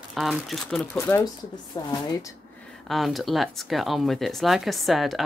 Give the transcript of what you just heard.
I'm just going to put those to the side and let's get on with it. Like I said, I